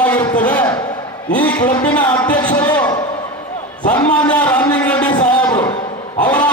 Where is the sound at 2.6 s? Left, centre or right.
Centre.